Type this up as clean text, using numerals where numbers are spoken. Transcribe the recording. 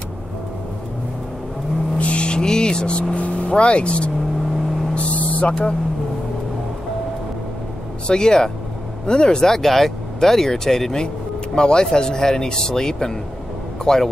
Jesus Christ. Sucker. So yeah. And then there was that guy. That irritated me. My wife hasn't had any sleep in quite a